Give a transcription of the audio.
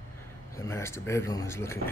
The master bedroom is looking